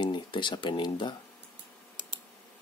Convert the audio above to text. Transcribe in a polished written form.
Δίνει 450.